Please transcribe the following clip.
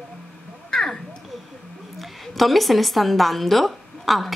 Tommy se ne sta andando. Ah, ok.